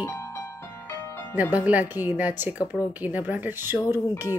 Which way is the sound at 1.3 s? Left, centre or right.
Centre.